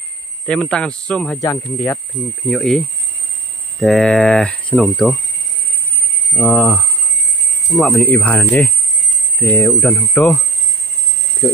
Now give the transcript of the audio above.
Te mynta ngan sum hajan khyndiat phin ïohi. Te shano to. Ym lah ban ïohi bha nangne. Te u don hangto. Phi